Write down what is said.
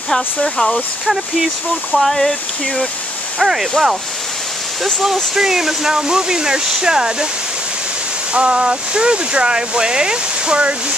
Past their house, kind of peaceful, quiet, cute. All right, well, this little stream is now moving their shed through the driveway towards